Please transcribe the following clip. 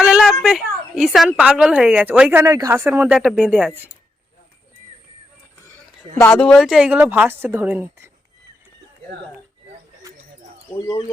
লাগবে। ঈশান পাগল হয়ে গেছে। ওইখানে ওই ঘাসের মধ্যে একটা বেঁধে আছে। দাদু বলছে এইগুলো ভাসছে, ধরে নিতে।